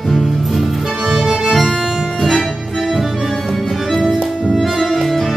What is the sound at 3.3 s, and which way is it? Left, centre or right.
Music, centre.